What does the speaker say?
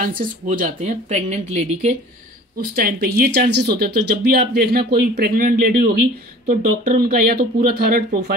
Chances हो जाते हैं प्रेग्नेंट लेडी के उस टाइम पे, ये चांसेस होते हैं। तो जब भी आप देखना कोई प्रेग्नेंट लेडी होगी तो डॉक्टर उनका या तो पूरा थायराइड प्रोफाइल।